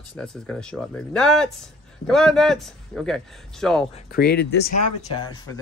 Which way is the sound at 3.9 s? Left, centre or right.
Left.